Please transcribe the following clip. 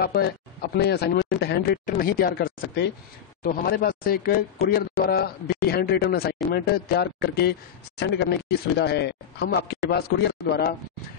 आप अपने assignment hand written नहीं तैयार कर सकते तो हमारे पास एक कुरियर द्वारा भी hand written assignment तैयार करके सेंड करने की सुविधा है। हम आपके पास कुरियर द्वारा।